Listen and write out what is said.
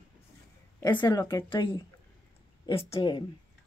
Eso es lo que estoy.